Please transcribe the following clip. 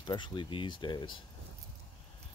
Especially these days.